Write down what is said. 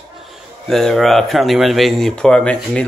They're currently renovating the apartment.